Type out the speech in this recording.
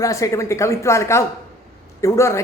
రాసేటువంటి కవిత్వాలు కావు. ఎవడో.